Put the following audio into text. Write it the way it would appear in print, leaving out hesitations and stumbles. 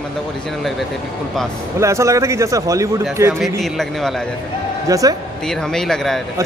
मतलब ओरिजिनल लग रहे थे बिल्कुल पास। मतलब ऐसा लग रहा था कि जैसे हॉलीवुड के 3D तीर लगने वाला है, जैसे तीर हमें ही लग रहा है।